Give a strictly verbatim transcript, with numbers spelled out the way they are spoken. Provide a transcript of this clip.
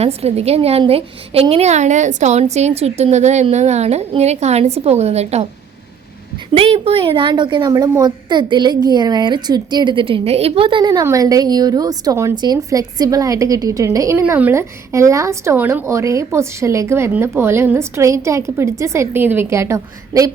ശ്രദ്ധിക്കുക. ഞാൻ ദേ എങ്ങനെയാണ് സ്റ്റോൺ ചെയിൻ ചുറ്റുന്നത് എന്നതാണ് ഇങ്ങനെ കാണിച്ചു പോകുന്നത് കേട്ടോ. ദേ ഇപ്പോൾ ഏതാണ്ടൊക്കെ നമ്മൾ മൊത്തത്തിൽ ഗിയർ വയർ ചുറ്റിയെടുത്തിട്ടുണ്ട്. ഇപ്പോൾ തന്നെ നമ്മളുടെ ഈ ഒരു stone chain flexible ആയിട്ട് കിട്ടിയിട്ടുണ്ട്. ഇനി നമ്മൾ എല്ലാ സ്റ്റോണും ഒരേ പൊസിഷനിലേക്ക് വരുന്ന പോലെ ഒന്ന് സ്ട്രെയിറ്റ് ആക്കി പിടിച്ച് സെറ്റ് ചെയ്ത് വെക്കാം കേട്ടോ. ദേ.